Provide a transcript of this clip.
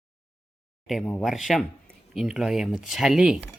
ఏమో వర్షం, ఇంట్లో ఏమో చలి.